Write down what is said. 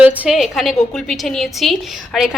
রয়েছে এখানে গোকুল পিঠে নিয়েছি, আর এখানে।